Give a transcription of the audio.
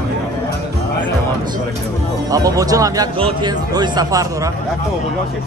Ва бобоҷон ҳам як дуо тиен, роҳи сафар дора.